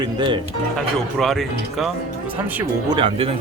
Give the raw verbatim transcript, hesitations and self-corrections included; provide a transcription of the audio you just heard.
인데 삼십오 퍼센트 할인이니까 삼십오 불이 안 되는.